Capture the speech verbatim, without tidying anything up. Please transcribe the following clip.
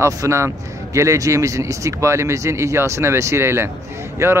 Affına, geleceğimizin, istikbalimizin ihyasına vesile eyle. Ya.